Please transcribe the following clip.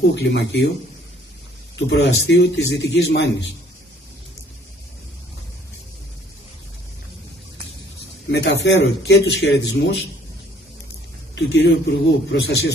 Κλιμακίου του προαστίου της Δυτικής Μάνης. Μεταφέρω και τους χαιρετισμούς του κυρίου Υπουργού Προστασίας.